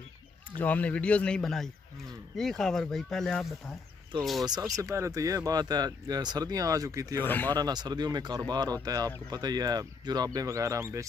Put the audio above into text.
जो हमने वीडियोस नहीं बनाई। यही खबर भाई, पहले आप बताएं। तो सबसे पहले तो ये बात है, सर्दियाँ आ चुकी थी और हमारा ना सर्दियों में कारोबार होता है, आपको पता ही है, जुराबें वगैरह हम बेचते।